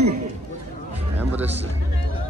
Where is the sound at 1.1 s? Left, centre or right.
Centre.